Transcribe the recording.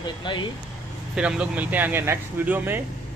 इतना ही, फिर हम लोग मिलते हैं आगे नेक्स्ट वीडियो में।